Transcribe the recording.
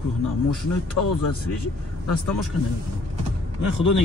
Кӯҳна, мошинои тоза, свежий растаможка намекунам. Ман худо.